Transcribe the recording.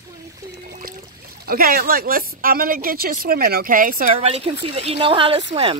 Okay, look, I'm going to get you swimming, okay? So everybody can see that you know how to swim.